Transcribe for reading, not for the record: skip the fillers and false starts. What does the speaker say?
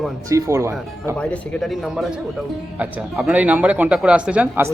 341। হ্যাঁ, আর বাইরে সেক্রেটারির নাম্বার আছে, ওটাও। আচ্ছা, আপনারা এই নাম্বারে কন্ট্যাক্ট করে আসতে চান।